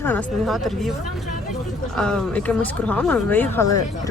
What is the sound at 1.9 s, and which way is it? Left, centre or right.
Speech, centre.